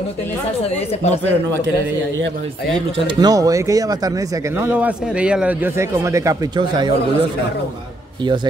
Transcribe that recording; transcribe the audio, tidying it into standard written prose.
No tenés salsa de ese para No, pero no va a querer ella. Ella va a seguir luchando. No, es que ella va a estar necia, que no lo va a hacer. Ella, yo sé cómo es de caprichosa y orgullosa. Y yo sé.